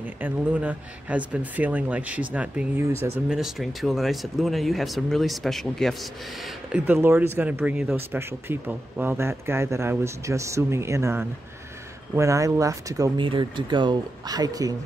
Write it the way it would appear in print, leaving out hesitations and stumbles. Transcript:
And Luna has been feeling like she's not being used as a ministering tool. And I said, Luna, you have some really special gifts. The Lord is going to bring you those special people. Well, that guy that I was just zooming in on, when I left to go meet her to go hiking.